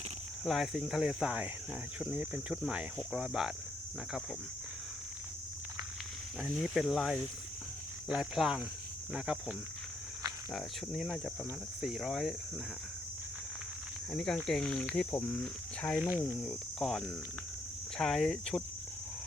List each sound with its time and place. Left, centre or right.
0.4 s speech: centre
2.6 s speech: centre
6.4 s speech: centre
8.4 s speech: centre
9.1 s speech: right
10.5 s speech: centre
14.1 s speech: centre
15.3 s speech: left
16.0 s speech: right
16.4 s speech: centre